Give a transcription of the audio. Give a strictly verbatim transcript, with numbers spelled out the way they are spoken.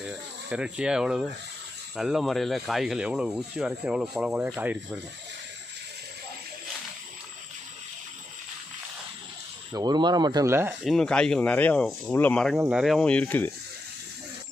திரட்சியாக எவ்வளவு நல்ல முறையில் காய்கள் எவ்வளோ உச்சி வரைக்கும் எவ்வளோ கொல கொலையாக காய் இருக்கு பாருங்க. இந்த ஒரு மரம் மட்டும் இல்லை, இன்னும் காய்கள் நிறையா உள்ள மரங்கள் நிறையாவும் இருக்குது.